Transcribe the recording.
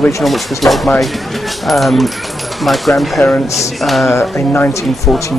Original, which was laid by my grandparents in 1949.